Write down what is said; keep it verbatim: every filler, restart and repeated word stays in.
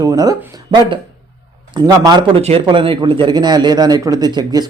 ఉన్నారు. బట్ ఇంకా మార్పులు చేర్పులు అనేటువంటి జరిగినాయా లేదా అనేటువంటిది చెక్ చేసుకో.